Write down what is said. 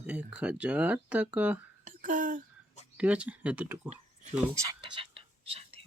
1000 টাকা। ঠিক আছে, এতটুকু। তো।